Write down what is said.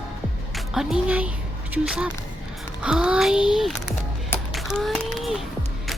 อ๋อนี่ไง จูซับ เฮ้ย เฮ้ย